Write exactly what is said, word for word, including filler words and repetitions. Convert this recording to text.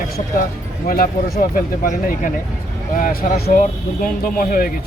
এক সপ্তাহ ময়লা পৌরসভা ফেলতে পারে না এখানে, সারা শহর দুর্গন্ধময় হয়ে গেছে।